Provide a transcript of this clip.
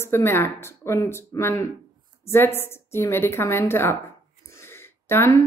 Bemerkt und man setzt die Medikamente ab, dann